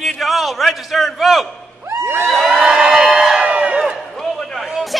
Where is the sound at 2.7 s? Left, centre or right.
Centre.